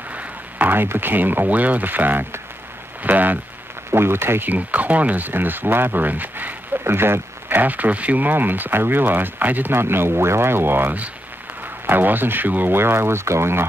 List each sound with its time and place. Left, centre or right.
0.1 s speech: right
3.9 s speech: right